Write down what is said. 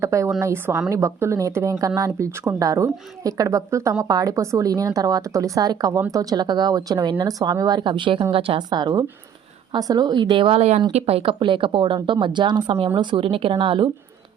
పై ఉన్న ఈ స్వామిని భక్తులు నేతి వెంకన్న అని పిలుచుకుంటారు. ఇక్కడ భక్తులు తమ పాడి పశువులు ఈనిన తర్వాత తొలిసారి కవ్వంతో చిలకగా వచ్చిన వెన్నెను స్వామివారికి అభిషేకంగా చేస్తారు. అసలు ఈ దేవాలయానికి పైకప్పు లేకపోవడంతో మధ్యాహ్నం సమయంలో సూర్యుని కిరణాలు.